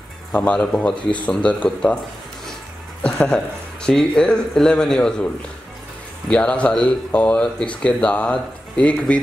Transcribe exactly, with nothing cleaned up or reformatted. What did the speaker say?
हमारा बहुत ही सुंदर कुत्ता। She is eleven years old, ग्यारह साल, और इसके दांत एक भी।